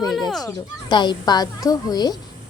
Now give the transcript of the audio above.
হয়ে গেছিলো, তাই বাধ্য হয়ে।